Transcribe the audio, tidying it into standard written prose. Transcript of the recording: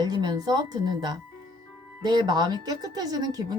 말리면서 듣는다. 내 마음이 깨끗해지는 기분이.